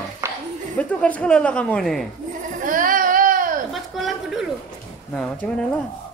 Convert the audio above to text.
Bertukar sekolah lah kamu ni. Tempat sekolahku dulu. Nah, macam mana lah?